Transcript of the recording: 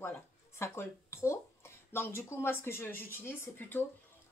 Voilà, ça colle trop. Donc du coup, moi, ce que j'utilise, c'est plutôt